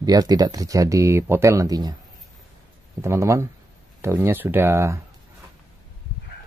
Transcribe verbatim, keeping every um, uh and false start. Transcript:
Biar tidak terjadi potel nantinya. Teman-teman, daunnya sudah.